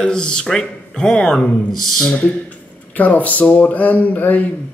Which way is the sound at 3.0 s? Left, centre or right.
Left.